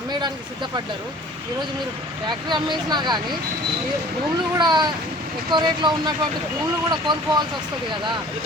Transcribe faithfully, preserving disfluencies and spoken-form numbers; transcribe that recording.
అమ్మేయడానికి సిద్ధపడ్డారు. ఈరోజు మీరు ఫ్యాక్టరీ అమ్మేసినా కానీ ఈ భూములు కూడా, ఎక్కువ రేట్లో ఉన్నటువంటి భూములు కూడా కోల్పోవాల్సి వస్తుంది కదా.